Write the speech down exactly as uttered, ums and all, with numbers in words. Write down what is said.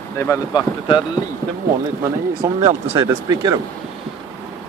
Det är väldigt vackert här, lite molnigt, men som vi alltid säger, det spricker upp.